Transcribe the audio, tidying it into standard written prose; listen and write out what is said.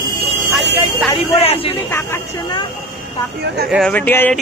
খালি গায়ে শাড়ি পরে আসেনি, তাকাচ্ছে না, ঠিক আছে।